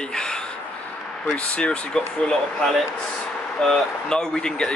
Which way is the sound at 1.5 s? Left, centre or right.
Centre.